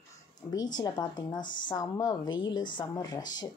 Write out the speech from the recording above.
பீச்சில் பார்த்தீங்கன்னா செம்ம வெயில், செம்ம ரஷ்ஷு.